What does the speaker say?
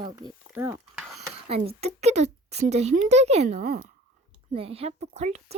여기 있고요. 아니, 뜯기도 진짜 힘들게 해놔. 네, 샤프 퀄리티.